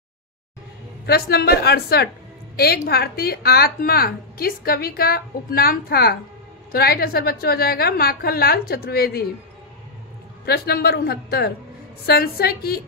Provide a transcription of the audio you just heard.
प्रश्न नंबर 68, एक भारतीय आत्मा किस कवि का उपनाम था? तो राइट आंसर बच्चों हो जाएगा माखनलाल चतुर्वेदी। प्रश्न नंबर 69, संशय की